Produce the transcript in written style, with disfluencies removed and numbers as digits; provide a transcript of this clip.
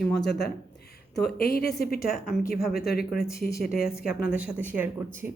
মজাদার। তো এই রেসিপিটা আমি কিভাবে তৈরি করেছি সেটাই আজকে আপনাদের সাথে শেয়ার করছি।